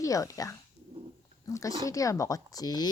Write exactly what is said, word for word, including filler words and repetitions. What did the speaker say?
시리얼이야. 그러니까 시리얼 먹었지.